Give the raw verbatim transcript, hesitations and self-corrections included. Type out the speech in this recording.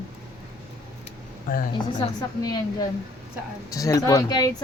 Ay, Isasaksak niyo yan dyan. Saan? Sa cellphone. So, kahit.